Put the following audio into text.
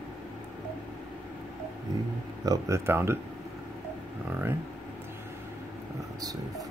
Oh, it found it. All right. Let's see.